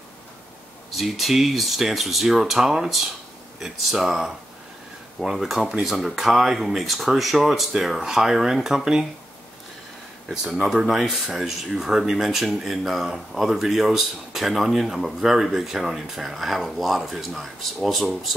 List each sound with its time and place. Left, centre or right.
0.9 s speech: centre
10.2 s speech: centre